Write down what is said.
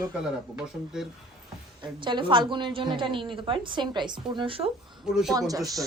Colour আপু, বসন্তের। চাইলে ফাল্গুনের জন্য এটা নিয়ে নিতে পারেন, সেম প্রাইস 1550। 1550 টাকা।